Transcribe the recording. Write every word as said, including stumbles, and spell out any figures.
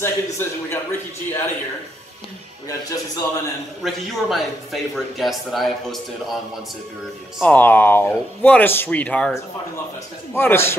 Second decision, we got Ricky G out of here. We got Jesse Sullivan in. Ricky, you were my favorite guest that I have hosted on One Sip Beer Reviews. Oh, what a sweetheart. It's a fucking love fest. What a